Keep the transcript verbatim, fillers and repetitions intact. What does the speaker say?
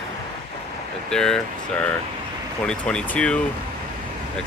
Right there is our twenty twenty-two.